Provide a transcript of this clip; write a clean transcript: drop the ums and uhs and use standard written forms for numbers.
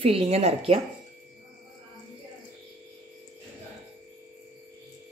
Filling നിറയ്ക്കുക.